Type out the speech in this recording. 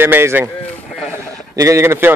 Amazing. You're gonna feel.